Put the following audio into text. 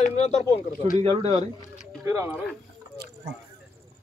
नंतर फोन करतो. शूटिंग चालू ठेवा रे. फिरवणार.